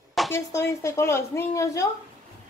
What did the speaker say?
Aquí estoy con los niños yo.